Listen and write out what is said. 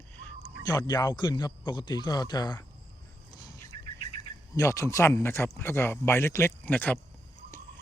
ยอดยาวขึ้นครับ ปกติก็จะ ยอดสั้นๆนะครับ แล้วก็ใบเล็กๆนะครับ